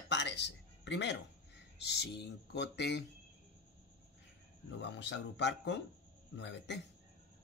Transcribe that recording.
Parece. Primero, 5t lo vamos a agrupar con 9t.